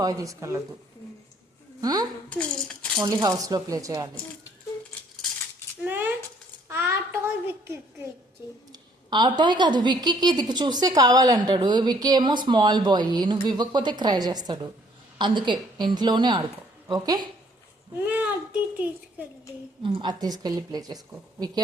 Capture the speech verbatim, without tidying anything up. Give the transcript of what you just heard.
Toy తీసుకెళ్ళొద్దు, only హౌస్లో play చేయాలి. Auto Vicky. ఆ టాయ్ కాదు, విక్కీకి ఇది చూస్తే కావాలంటాడు. విక్కీ ఏమో స్మాల్ బాయ్, నువ్వు ఇవ్వకపోతే క్రై చేస్తాడు. అందుకే ఇంట్లోనే ఆడుకో, ఓకే? అది తీసుకెళ్ళి. ఉమ్, అది తీసుకెళ్ళి ప్లే చేసుకో విక్కీ.